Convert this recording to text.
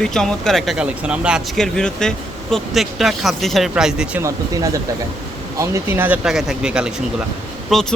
চমৎকার একটা কালেকশন। আমরা আজকের ভিডিওতে প্রত্যেকটা খাদ্য শাড়ির প্রাইস দিচ্ছি মাত্র 3000 টাকায়। অনলি 3000 টাকায় থাকবে এই কালেকশনগুলো। প্রচুর।